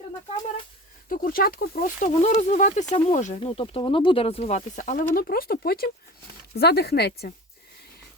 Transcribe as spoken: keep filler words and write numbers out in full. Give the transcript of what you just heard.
Камера, то курчатко просто воно розвиватися може. Ну, тобто воно буде розвиватися, але воно просто потім задихнеться.